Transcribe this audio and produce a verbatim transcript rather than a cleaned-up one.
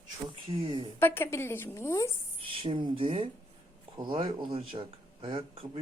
Çok iyi. Bakabilir miyiz? Şimdi kolay olacak. Ayakkabı.